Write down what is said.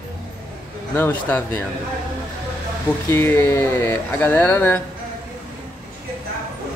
Não está à venda. Porque a galera, né?